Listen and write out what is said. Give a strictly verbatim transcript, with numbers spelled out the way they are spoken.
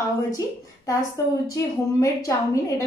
ପାଓଭାଜି, ତା ସହିତ ହେଉଛି ହୋମମେଡ୍ ଚାଉମିନ। ଏଇଟା।